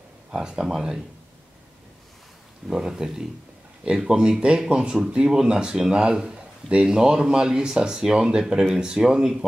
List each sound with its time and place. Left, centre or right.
0.3 s speech: centre
2.7 s speech: centre